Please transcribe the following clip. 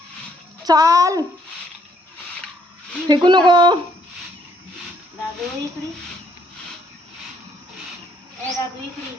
चाल, फेकू नको. दादू इकडे, ए दादू इकडे.